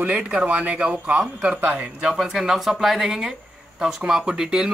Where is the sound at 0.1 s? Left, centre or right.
Centre.